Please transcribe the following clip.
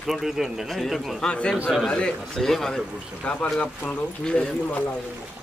ఇట్లాంటిది ఉండేనా ఇంతకుముందు? సేమ్ సార్, అదే. సేమ్ అదే. టాపర్ కప్పుకున్నాడు. మళ్ళా.